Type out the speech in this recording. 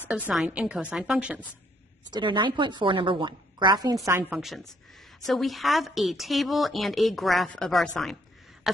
Of sine and cosine functions. Standard 9.4, number 1, graphing sine functions. So we have a table and a graph of our sine. A